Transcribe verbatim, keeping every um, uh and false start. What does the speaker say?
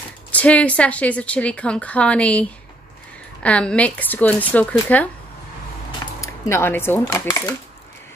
Two sachets of chili con carne um, mix to go in the slow cooker. Not on its own, obviously.